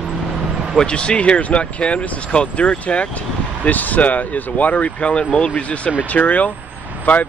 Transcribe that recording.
What you see here is not canvas, it's called Duratect. This is a water repellent, mold resistant material. 5